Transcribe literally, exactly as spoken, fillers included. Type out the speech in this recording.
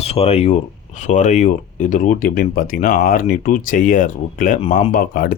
சொரையூர். சொரையூர் இது ரூட் எப்படின்னு பார்த்தீங்கன்னா, ஆர்னி டு செய்யார் ரூட்டில் மாம்பாக்கம். அடுத்த.